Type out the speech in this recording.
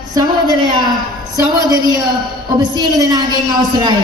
සහෝදරයා සහෝදරිය ඔබ සියලු දෙනාගෙන් අවසරයි.